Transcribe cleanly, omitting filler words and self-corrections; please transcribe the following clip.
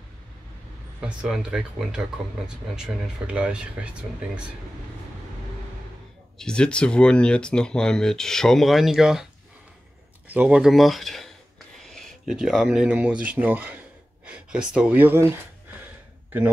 Was so an Dreck runterkommt, man sieht man schön den Vergleich rechts und links. Die Sitze wurden jetzt nochmal mit Schaumreiniger sauber gemacht. Hier die Armlehne muss ich noch restaurieren. Genau.